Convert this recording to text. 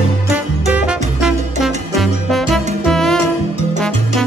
(no speech)